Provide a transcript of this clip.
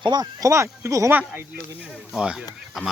হমা, হমা, ইগু হমা। ওই।